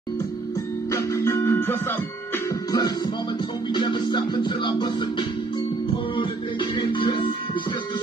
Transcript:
Lucky if we bust out. Plus, mama told me never stop until I bust it. World if they can't just. It's just a